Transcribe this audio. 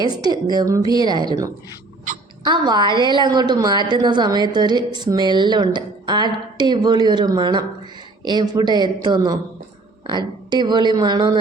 Taste ഗംഭീരമായിരുന്നു. ആ വാഴയില അങ്ങോട്ട് മാറ്റുന്ന സമയത്തൊരു സ്മെല്ലുണ്ട്, അടിപൊളി ഒരു മണം. എവിടെ എത്തുന്നു, അടിപൊളി മണമെന്ന്.